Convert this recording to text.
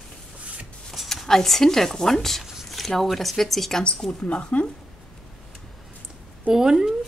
Als Hintergrund. Ich glaube, das wird sich ganz gut machen. Und